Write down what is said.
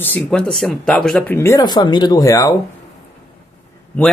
De 50 centavos da primeira família do real.